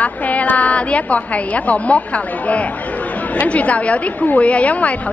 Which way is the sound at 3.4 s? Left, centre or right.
Left.